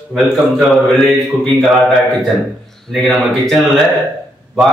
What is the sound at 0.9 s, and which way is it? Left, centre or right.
Speech, centre.